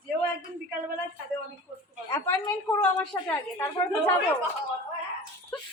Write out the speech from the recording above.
যেও একদিন বিকালবেলায় ছাদে অনেক করতে পারবে। অ্যাপয়েন্টমেন্ট করো আমার সাথে আগে, তারপরে তো যাবো।